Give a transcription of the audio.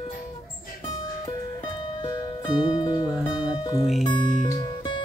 Ku akui.